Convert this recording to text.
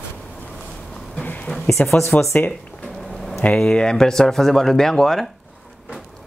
E se eu fosse você, a impressora fazer barulho bem agora.